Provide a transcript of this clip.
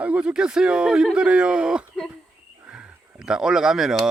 아이고 죽겠어요. 힘들어요. 일단 올라가면은.